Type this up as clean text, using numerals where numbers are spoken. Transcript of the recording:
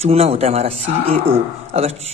चूना होता है हमारा CaO, अगर।